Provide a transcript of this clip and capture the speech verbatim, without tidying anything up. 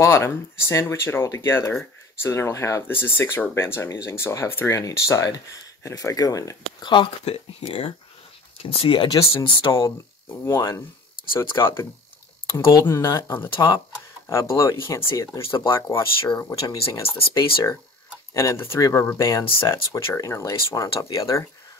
Bottom, sandwich it all together, so then it'll have, this is six rubber bands I'm using, so I'll have three on each side. And if I go in the cockpit here, you can see I just installed one. So it's got the golden nut on the top. Uh, below it, you can't see it, there's the black washer, which I'm using as the spacer, and then the three rubber band sets, which are interlaced one on top of the other.